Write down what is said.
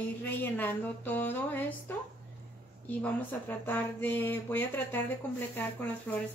Ir rellenando todo esto y voy a tratar de completar con las flores.